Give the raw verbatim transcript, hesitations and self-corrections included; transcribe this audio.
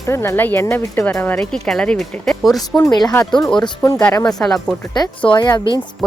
நல்லா எண்ணெய் விட்டு வர வரைக்கும் கிளறி விட்டுட்டு ஒரு ஸ்பூன் மிளகாத்தூள், ஒரு ஸ்பூன் கரம் மசாலா போட்டுட்டு சோயா பீன்ஸ்.